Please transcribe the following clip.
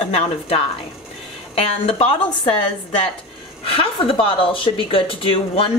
amount of dye. And the bottle says that half of the bottle should be good to do one